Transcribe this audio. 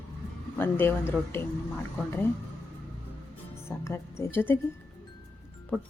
ಒಂದೇ ಒಂದು ರೊಟ್ಟಿಯನ್ನು ಮಾಡಿಕೊಂಡ್ರೆ ಸಾಕಾಗ್ತದೆ. ಜೊತೆಗೆ ಪುಟ್ಟ.